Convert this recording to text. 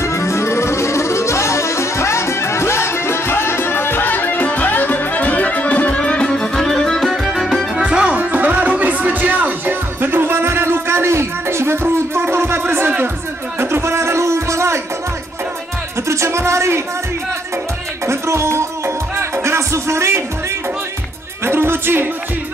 So, de la Rumi special, pentru valoarea lui Cani și pentru toată lumea prezentă, pentru valoarea lui Mălai, pentru Cemănarii, pentru Grasu Florin, pentru Luci.